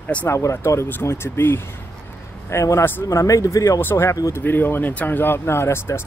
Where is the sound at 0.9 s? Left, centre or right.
Left.